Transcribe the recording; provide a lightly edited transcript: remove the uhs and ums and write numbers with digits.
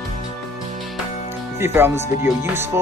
If you found this video useful,